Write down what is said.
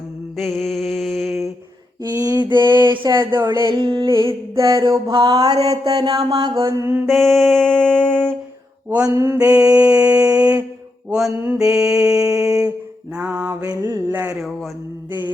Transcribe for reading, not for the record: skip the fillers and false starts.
ಒಂದೇ. ಈ ದೇಶದೊಳೆಲ್ಲಿದ್ದರೂ ಭಾರತ ನಮಗೊಂದೇ, ಒಂದೇ, ಒಂದೇ, ನಾವೆಲ್ಲರೂ ಒಂದೇ.